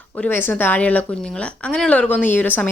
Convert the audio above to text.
ഒരു വയസ്സിന് താഴെയുള്ള കുഞ്ഞുങ്ങൾ, അങ്ങനെയുള്ളവർക്കൊന്നും ഈ ഒരു സമയം.